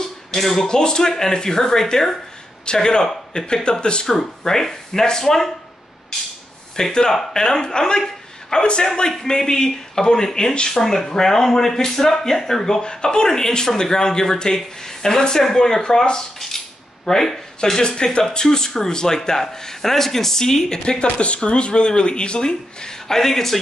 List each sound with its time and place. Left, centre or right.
0.4 s speech: centre
0.7 s speech: centre
6.8 s a man's voice: centre
16.3 s cutlery: centre
17.6 s speech: centre